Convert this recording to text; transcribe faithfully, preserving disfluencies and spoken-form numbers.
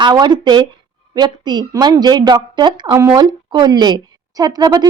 आवडते व्यक्ती म्हणजे डॉक्टर अमोल कोल्हे. छत्रपती.